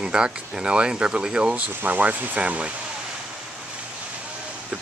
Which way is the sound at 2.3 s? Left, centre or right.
Right.